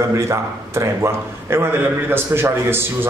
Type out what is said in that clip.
L'abilità Tregua è una delle abilità speciali che si usa.